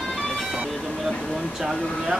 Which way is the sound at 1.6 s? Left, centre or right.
Centre.